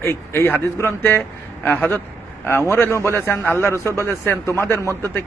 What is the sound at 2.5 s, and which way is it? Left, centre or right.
A man's voice, left.